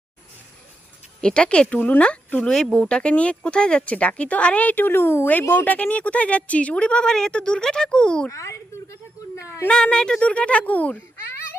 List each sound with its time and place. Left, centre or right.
1.2 s speech: centre
8.3 s a sound: left
9.6 s speech: centre